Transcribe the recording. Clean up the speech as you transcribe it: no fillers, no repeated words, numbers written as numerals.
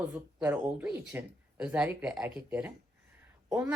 Bozuklukları olduğu için özellikle erkeklerin onlar.